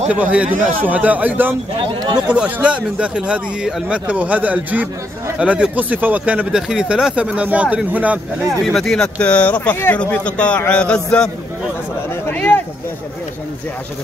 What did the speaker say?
هي دماء الشهداء أيضا، نقلوا أشلاء من داخل هذه المركبة وهذا الجيب الذي قصف وكان بداخله ثلاثة من المواطنين هنا في مدينة رفح جنوبي قطاع غزة.